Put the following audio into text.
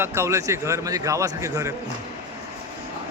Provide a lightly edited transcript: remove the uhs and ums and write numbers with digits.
कौलाचे घर म्हणजे गावासारखे घर आहेत.